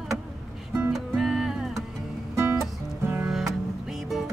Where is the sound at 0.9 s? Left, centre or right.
Centre.